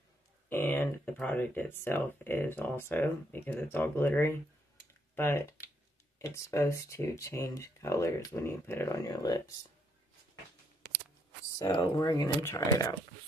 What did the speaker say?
And the product itself is also, because it's all glittery, but it's supposed to change colors when you put it on your lips. So we're going to try it out.